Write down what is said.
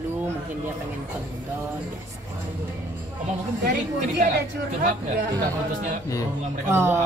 Mungkin dia pengen ke London, biasa aja. Oma mungkin Dari Puji ada curhat nggak tentang putusnya hubungan mereka berdua?